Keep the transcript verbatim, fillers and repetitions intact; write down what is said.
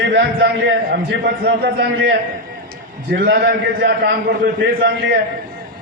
Bank चांगली आहे, आमची पतसंस्था चांगली आहे, जिल्हा बँकेत ज्या काम करतोय ते चांगली आहे.